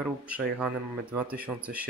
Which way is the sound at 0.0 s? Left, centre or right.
Centre.